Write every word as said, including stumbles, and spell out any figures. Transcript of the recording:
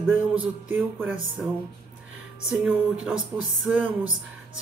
Damos o teu coração. Senhor, que nós possamos,